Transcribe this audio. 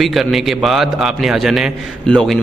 करने के बाद आपने आ जाना है लॉगिन।